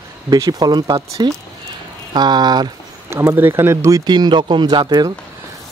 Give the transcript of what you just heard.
বেশি ফলন পাচ্ছি। আর আমাদের এখানে 2-3 রকম জাতের।